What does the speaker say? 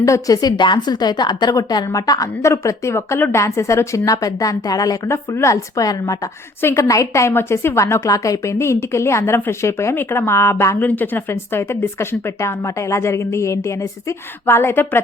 వచ్చేసి డాన్సులతో అయితే అద్దరగొట్టారనమాట. అందరూ ప్రతి ఒక్కళ్ళు డాన్స్ చేశారు, చిన్న పెద్ద అని తేడా లేకుండా ఫుల్ అలసిపోయారనమాట. సో ఇంకా నైట్ టైం వచ్చేసి 1 o'clock అయిపోయింది. ఇంటికి వెళ్ళి అందరం ఫ్రెష్ అయిపోయాం. ఇక్కడ మా బెంగళూరు నుంచి వచ్చిన ఫ్రెండ్స్తో అయితే డిస్కషన్ పెట్టామన్నమాట, ఎలా జరిగింది ఏంటి అనేసి. వాళ్ళైతే.